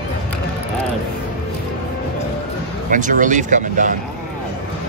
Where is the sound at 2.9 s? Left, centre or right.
Right.